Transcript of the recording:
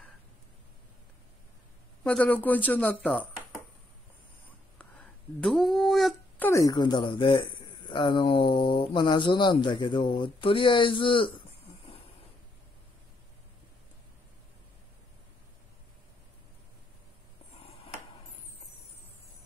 また録音中になった。どうやったら行くんだろうね。まあ、謎なんだけど、とりあえず、